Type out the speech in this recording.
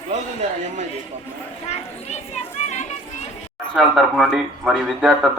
పాఠశాల తరపు నుండి మరియు విద్యార్థుల.